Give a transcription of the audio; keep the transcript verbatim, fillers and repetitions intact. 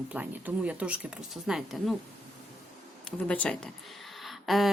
Плані. Тому я трошки просто, знаєте, ну, вибачайте.